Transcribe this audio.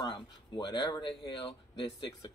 From whatever the hell this Six of